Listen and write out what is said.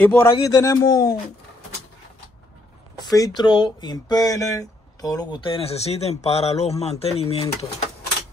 Y por aquí tenemos filtro, impeller, todo lo que ustedes necesiten para los mantenimientos.